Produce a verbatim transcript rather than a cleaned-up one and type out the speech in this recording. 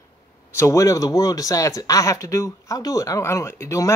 So whatever the world decides that I have to do, I'll do it. I don't, I don't, it don't matter.